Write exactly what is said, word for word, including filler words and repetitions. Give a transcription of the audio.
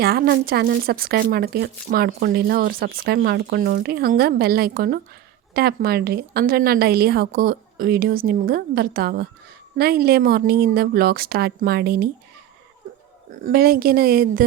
ಯಾರು ನನ್ನ channel subscribe ಮಾಡೋಕ್ಕೆ ಮಾಡ್ಕೊಂಡಿಲ್ಲ ಅವ್ರು ಸಬ್ಸ್ಕ್ರೈಬ್ ಮಾಡ್ಕೊಂಡು ನೋಡಿರಿ. ಹಂಗೆ bell icon tap ಮಾಡಿರಿ, ಅಂದ್ರೆ ನಾ ಡೈಲಿ ಹಾಕೋ ವೀಡಿಯೋಸ್ ನಿಮ್ಗೆ ಬರ್ತಾವೆ. ನಾ ಇಲ್ಲೇ ಮಾರ್ನಿಂಗಿಂದ ವ್ಲಾಗ್ ಸ್ಟಾರ್ಟ್ ಮಾಡೀನಿ. ಬೆಳಗ್ಗೆನ ಎದ್ದು.